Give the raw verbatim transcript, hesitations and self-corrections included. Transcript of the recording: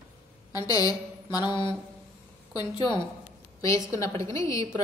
అంటే మనం కొంచెం వేసుకున్నప్పటికీ ఈ.